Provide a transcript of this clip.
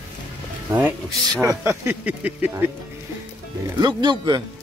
Đấy. Đấy. Lúc nhúc rồi.